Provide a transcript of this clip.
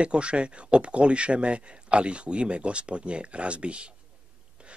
Rekoše, opkoliše me, ali ih u ime Gospodnje razbih.